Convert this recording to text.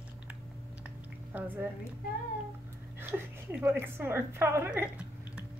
That was it. Here we go. He likes more powder.